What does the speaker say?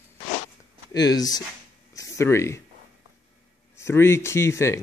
Is three. Three key things.